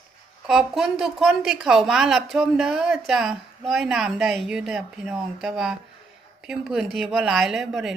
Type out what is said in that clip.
ขอบคุณทุกคนที่เข้ามารับชมเด้อจ้า ลอยน้ำได้อยู่เด้อพี่น้อง แต่ว่าพิมพ์พื้นที่บ่หลายเลยบ่ได้